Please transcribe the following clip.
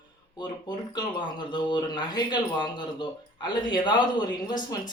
ஒரு பொருட்கள் வாங்குறதோ, ஒரு நகைகள் வாங்குறதோ, அல்லது ஏதாவது ஒரு இன்வெஸ்ட்மெண்ட்.